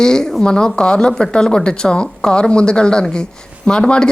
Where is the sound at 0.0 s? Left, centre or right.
Centre.